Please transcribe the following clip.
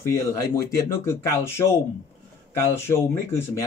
ហើយមួយទៀតនោះគឺកាល់ស្យូម។ កាល់ស្យូមនេះគឺសម្រាប់